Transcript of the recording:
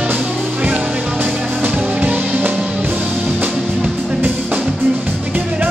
I gotta make it happen. I make it feel the groove. I give it up.